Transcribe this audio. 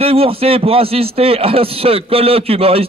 Déboursé pour assister à ce colloque humoristique.